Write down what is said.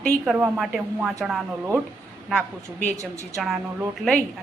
કરવા માટે હું આ ચણાનો લોટ નાખું છું. 2 ચમચી ચણાનો લોટ લઈ.